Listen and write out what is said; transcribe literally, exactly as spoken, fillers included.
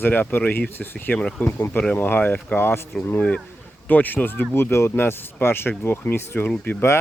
Зоря Пирогівці сухим рахунком перемагає Ф К Аструм. Ну і точно здобуде одне з перших двох місць у групі Б.